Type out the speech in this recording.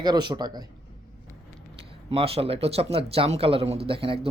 1100 টাকায়। মাশাআল্লাহ, এটা হচ্ছে আপনার জাম কালারের মধ্যে দেখেন, একদম।